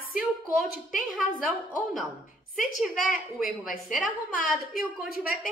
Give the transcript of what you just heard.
Se o coach tem razão ou não. Se tiver, o erro vai ser arrumado e o coach vai